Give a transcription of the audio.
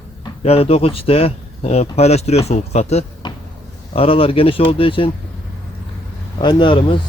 Yani 9 çıtaya paylaştırıyorsunuz bu katı. Aralar geniş olduğu için anne arımız.